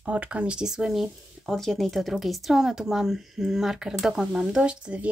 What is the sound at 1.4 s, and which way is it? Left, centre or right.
A woman's voice, centre.